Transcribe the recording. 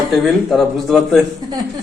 Table, তারা বুঝতে পারতে।